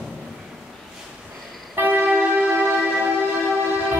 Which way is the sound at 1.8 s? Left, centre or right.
Right.